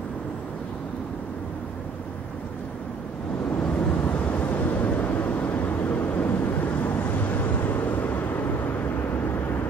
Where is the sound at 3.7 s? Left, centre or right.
Left.